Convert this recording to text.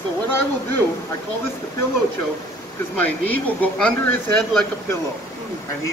So what I will do, I call this the pillow choke, because my knee will go under his head like a pillow. And he